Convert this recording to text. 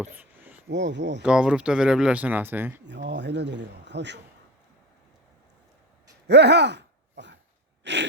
Vay vay. Qavurub da verə bilərsən atı. Ya elə də elə. Xoş. Eha!